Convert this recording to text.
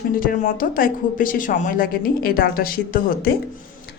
মিনিটের মতো, তাই খুব বেশি সময় লাগেনি এই ডালটা সিদ্ধ হতে।